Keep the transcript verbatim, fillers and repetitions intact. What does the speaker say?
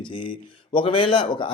ఒకవేళ ఒక.